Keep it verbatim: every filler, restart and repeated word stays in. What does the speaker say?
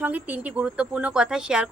সঙ্গে তিনটি গুরুত্বপূর্ণ কথা শেয়ার।